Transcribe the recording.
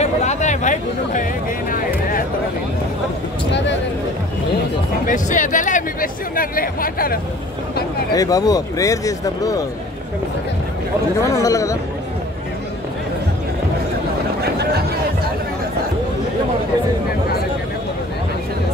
ఏ బాబు, prayer చేసేటప్పుడు కొంచెమైనా ఉండాలి కదా.